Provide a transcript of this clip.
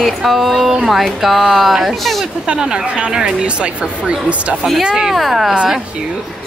Oh my gosh. I think I would put that on our counter and use like for fruit and stuff on the table. Isn't it cute?